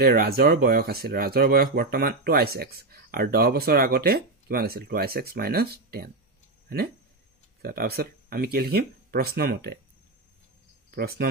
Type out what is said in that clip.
ৰাজৰ বয়স আছিল, ৰাজৰ বয়স বৰ্তমান টুৱাইচ এক্স আৰু 10 বছৰ আগতে কিমান আছিল? Twice x minus 10, হয়নে? তাৰপিছত আমি কি লিখিম? প্ৰশ্নমতে।